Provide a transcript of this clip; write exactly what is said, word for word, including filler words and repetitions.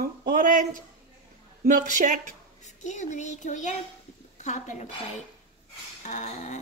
Orange milkshake. Excuse me, can we get a cup and a plate? Uh.